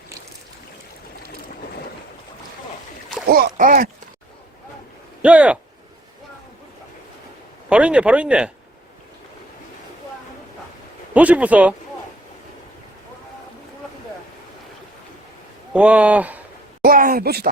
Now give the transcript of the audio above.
우와, 아. 야야. 바로 있네, 바로 있네. 놓치 부서. 와. 와, 놓쳤다.